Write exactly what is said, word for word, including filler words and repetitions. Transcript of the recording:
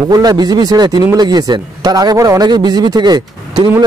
Mukul Roy BJP ছেড়ে তৃণমূলে গিয়েছেন। তার আগে পরে অনেকেই বিজেপি থেকে তৃণমূলে।